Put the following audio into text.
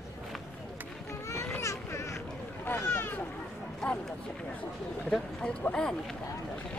Äänität sä myös? Mitä? Aiotko äänittää myös?